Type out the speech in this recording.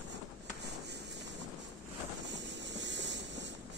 (no speech)